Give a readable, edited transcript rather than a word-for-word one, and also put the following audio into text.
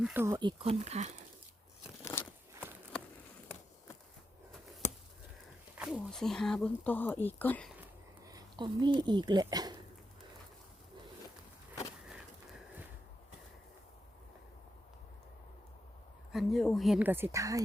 ต่ออีกก่อนค่ะ โอ้ สิหาเบิ่งต่ออีกก่อน ต้องมีอีกแหละ คันยายโอเห็นก็สิถ่าย